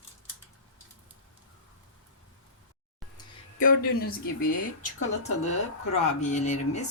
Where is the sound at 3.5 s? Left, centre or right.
Left.